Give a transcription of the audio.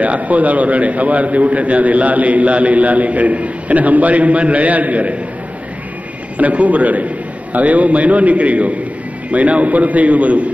આખો દાડો રડે, સવારથી ઉઠે ત્યાંથી લાલી લાલી લાલી કરીને એને સંભાળી સંભાળી રડ્યા જ કરે અને ખૂબ રડે. હવે એવો મહિનો નીકળી ગયો, મહિના ઉપર થઈ ગયું બધું.